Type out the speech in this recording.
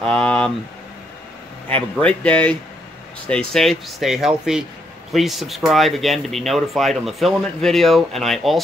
Have a great day. Stay safe, stay healthy. Please subscribe again to be notified on the filament video, and I also